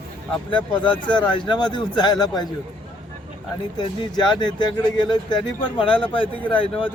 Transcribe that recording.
आपल्या पदाचा राजीनामा देऊन जायला पाहिजे होतं आणि त्यांनी ज्या नेत्याकडे गेलं त्यांनी पण म्हणायला पाहिजे की राजीनामा.